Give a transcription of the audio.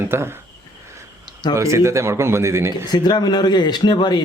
ಅಂತ ಅವ್ರಿಗೆ ಸಿದ್ಧತೆ ಮಾಡ್ಕೊಂಡು ಬಂದಿದ್ದೀನಿ. ಸಿದ್ದರಾಮಯ್ಯನವರಿಗೆ ಎಷ್ಟನೇ ಬಾರಿ?